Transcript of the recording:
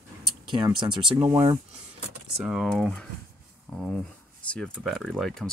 cam sensor signal wire. So I'll see if the battery light comes